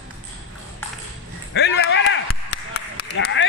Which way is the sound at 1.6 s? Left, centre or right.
Left.